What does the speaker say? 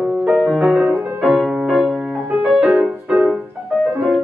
(no speech)